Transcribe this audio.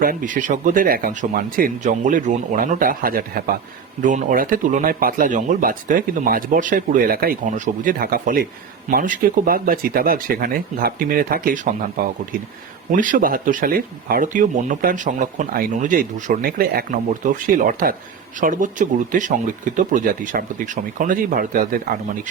প্রাণ বিশেষজ্ঞদের একাংশ মানছেন জঙ্গলে ড্রোন ওড়ানোটা হাজার হ্যাপা। ড্রোন ওড়াতে তুলনায় পাতলা জঙ্গল বাঁচতে হয়, কিন্তু মাঝ বর্ষায় পুরো এলাকায় ঘন সবুজে ঢাকা, ফলে মানুষ কেকো বাঘ বা চিতাবাঘ সেখানে ঘাপটি মেরে থাকলে সন্ধান পাওয়া কঠিন। 1972 সালে ভারতীয় বন্যপ্রাণ সংরক্ষণ আইন অনুযায়ী ধূসর নেকড়ে 1 নম্বর তফসিল, অর্থাৎ সর্বোচ্চ গুরুত্বে সংরক্ষিত প্রজাতি। সাম্প্রতিক সমীক্ষা অনুযায়ী ভারতে তাদের আনুমানিক